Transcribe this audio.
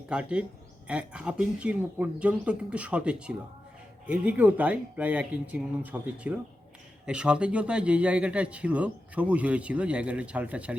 কাঠের হাফ ইঞ্চির পর্যন্ত কিন্তু সতেজ ছিল। এদিকেও তাই প্রায় 1 ইঞ্চি মতন সতেজ ছিল। এই সতেজতায় যে জায়গাটা ছিল সবুজ হয়েছিল, জায়গাটা ছালটা ছাড়িয়ে।